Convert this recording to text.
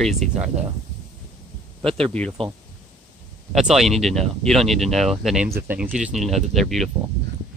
Trees these are, though. But they're beautiful. That's all you need to know. You don't need to know the names of things. You just need to know that they're beautiful.